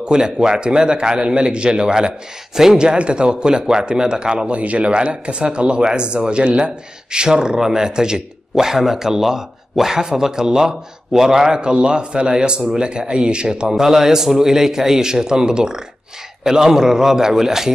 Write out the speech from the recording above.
توكلك واعتمادك على الملك جل وعلا. فإن جعلت توكلك واعتمادك على الله جل وعلا كفاك الله عز وجل شر ما تجد، وحماك الله وحفظك الله ورعاك الله، فلا يصل لك أي شيطان، فلا يصل إليك أي شيطان بضر. الأمر الرابع والأخير.